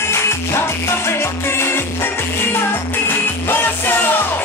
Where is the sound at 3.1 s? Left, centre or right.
Left.